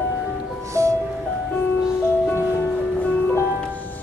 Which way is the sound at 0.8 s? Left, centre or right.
Right.